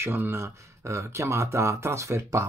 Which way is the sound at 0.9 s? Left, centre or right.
Right.